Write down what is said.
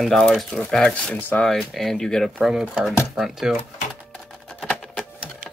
$10 for packs inside, and you get a promo card in the front too.